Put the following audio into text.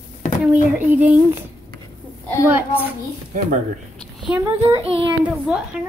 And we are eating what? Hamburger. Hamburger and what kind